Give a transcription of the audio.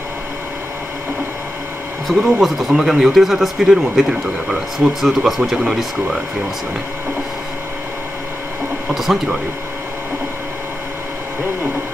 速度オーバーするとそんだけの予定されたスピードよりも出てるってわけだから、装通とか装着のリスクが増えますよね。あと3キロあるよ。制限。